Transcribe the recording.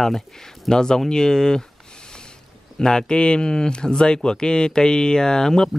Này, nó giống như là cái dây của cái cây mướp.